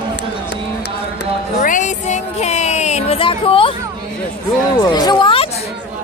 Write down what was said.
Raising Cane. Was that cool? Did you watch?